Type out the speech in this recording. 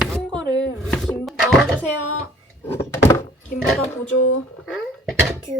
썬 거를 김 넣어주세요. 김바다 보조. 두.